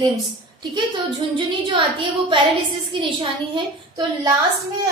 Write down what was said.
Limbs. ठीक है, तो झुनझुनी जो आती है वो पैरालिसिस की निशानी है। तो लास्ट में।